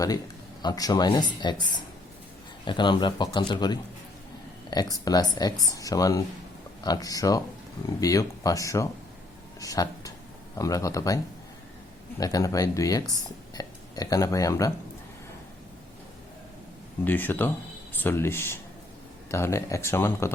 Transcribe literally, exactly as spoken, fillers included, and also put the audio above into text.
পারি আটশো minus x. এখন আমরা পক্ষান্তর করি। X plus x সমান আটশো বিয়োগ পাঁচশো ষাট। আমরা কত পাই? এখানে পাই দুই এক্স, এখানে পাই আমরা দুইশত চল্লিশ। তাহলে এক্স সমান কত?